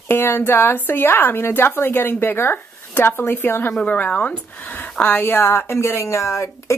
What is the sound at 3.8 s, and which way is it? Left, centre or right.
A woman's voice, centre.